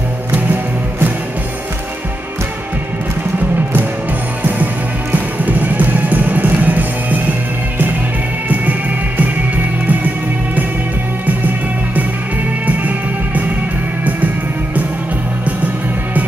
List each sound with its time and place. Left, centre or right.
5.1 s music: right
9.8 s music: right